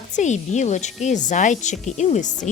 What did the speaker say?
Це і білочки, і зайчики, і лисички.